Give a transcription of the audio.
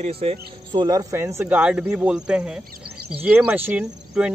इसे solar fence guard भी बोलते हैं। ये मशीन